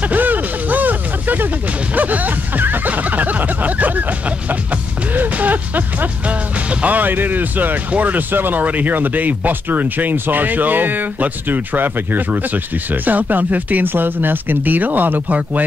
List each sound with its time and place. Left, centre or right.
0.1 s a sound: right
5.1 s music: right
6.8 s speech: right